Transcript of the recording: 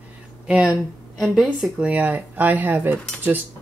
And basically I have it just